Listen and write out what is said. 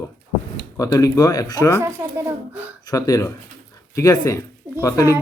কত লিখবো? 117। ঠিক আছে, কত লিখব?